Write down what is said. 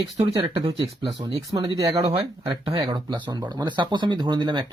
X ধরেছি আর একটা ধরছি x plus one. X মানে যদি 11 হয়, আর একটা হয় 11 প্লাস 1 12। মানে সাপোজ আমি ধরে নিলাম একটা।